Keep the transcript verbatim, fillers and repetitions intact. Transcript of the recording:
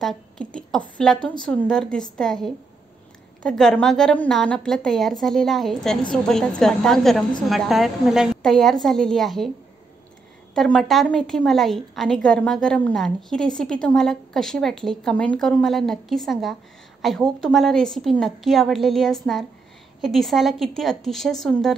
किती अफलातून सुंदर दिसते आहे. तर गरमागरम नान आपलं तयार झालेलं आहे तर आणि सोबतच गरमागरम मटार मलाई तयार झालेली आहे. तर मटार मेथी मलाई आणि गरमागरम नान ही रेसिपी तुम्हाला कशी वाटली कमेंट करून मला नक्की सांगा. I hope तुम्हाला रेसिपी नक्की आवडलेली असणार. हे दिसायला किती अतिशय सुंदर.